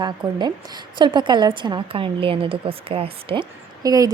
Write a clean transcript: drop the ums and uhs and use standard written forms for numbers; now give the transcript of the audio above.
ಹಾಕ್ಕೊಂಡೆ, ಸ್ವಲ್ಪ ಕಲರ್ ಚೆನ್ನಾಗಿ ಕಾಣಲಿ ಅನ್ನೋದಕ್ಕೋಸ್ಕರ ಅಷ್ಟೇ. ಈಗ ಇದು.